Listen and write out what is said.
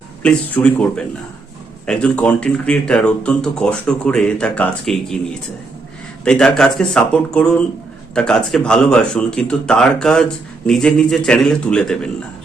Please চুরি করবেন না। একজন কন্টেন্ট ক্রিয়েটার অত্যন্ত কষ্ট করে তার কাজকে এগিয়ে নিয়ে যায়, তাই তার কাজকে সাপোর্ট করুন, তার কাজকে ভালোবাসুন, কিন্তু তার কাজ নিজের নিজের চ্যানেলে তুলে দেবেন না।